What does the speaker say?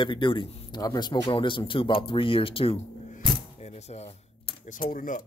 Heavy duty. I've been smoking on this one too about 3 years too, and it's holding up.